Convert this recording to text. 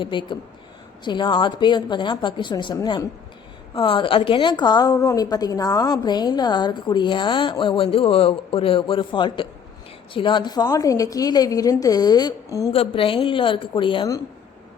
பேருக்கு, சரிங்களா? அது பேர் வந்து பார்த்தீங்கன்னா பர்கின்சோனிசம்னு. அதுக்கு என்ன காரணம் அப்படின்னு பார்த்தீங்கன்னா, பிரெயினில் இருக்கக்கூடிய வந்து ஒரு ஃபால்ட்டு, சரிங்களா? அந்த ஃபால்ட்டு நீங்கள் கீழே விழுந்து உங்கள் பிரெயினில் இருக்கக்கூடிய